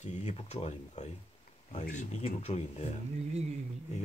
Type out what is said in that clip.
이게 북쪽 아닙니까? 아, 이게 북쪽인데. 이게.